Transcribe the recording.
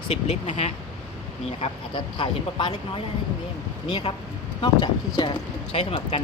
10 ลิตรนะฮะ นี่นะครับอาจจะถ่ายเห็นประปาเล็กน้อยได้นะคุณเอ็มนี่ครับนอกจากที่จะใช้สำหรับการ